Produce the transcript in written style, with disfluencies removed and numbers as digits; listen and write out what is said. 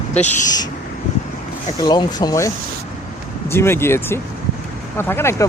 বেশ একটা লং সময় জিমে গিয়েছি। থাকে না একটা।